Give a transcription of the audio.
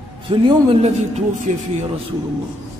في اليوم الذي توفي فيه رسول الله.